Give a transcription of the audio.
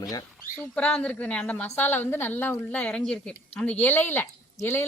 சூப்பரா வந்திருக்குதுண்ணே. அந்த மசாலா வந்து நல்லா உள்ள இறங்கியிருக்கு. அந்த இலையில.